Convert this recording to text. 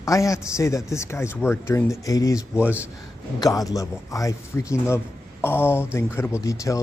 I have to say that this guy's work during the 80s was god level. I freaking love all the incredible details.